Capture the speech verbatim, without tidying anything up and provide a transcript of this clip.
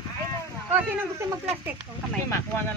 O, sino gusto mag-plastic? Kung kamay. Makuha na.